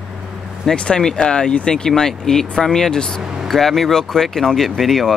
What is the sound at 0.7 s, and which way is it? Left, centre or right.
Speech, centre.